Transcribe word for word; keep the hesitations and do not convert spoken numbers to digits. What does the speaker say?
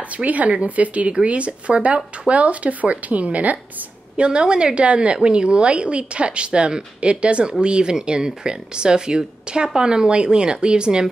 three hundred fifty degrees for about twelve to fourteen minutes. You'll know when they're done that when you lightly touch them, it doesn't leave an imprint. So if you tap on them lightly and it leaves an imprint,